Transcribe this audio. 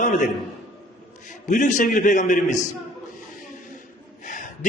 Devam edelim. Buyuruyor ki sevgili Peygamberimiz.